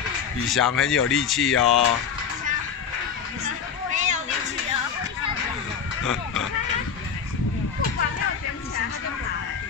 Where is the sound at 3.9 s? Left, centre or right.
Centre.